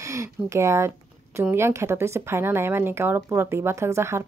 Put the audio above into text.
Hingke chwng yang kheto twi se phaina naimani hingke oro pura twi bathakjak.